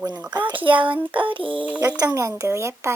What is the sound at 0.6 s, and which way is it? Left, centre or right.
Music, right.